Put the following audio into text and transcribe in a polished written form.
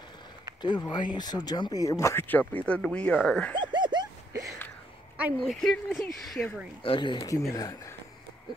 Dude, why are you so jumpy? You're more jumpy than we are. I'm literally shivering. Okay, give me that.